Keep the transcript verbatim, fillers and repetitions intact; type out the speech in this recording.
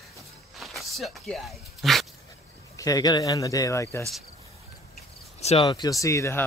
Sup, guy? Okay, I gotta end the day like this. So if you'll see the house.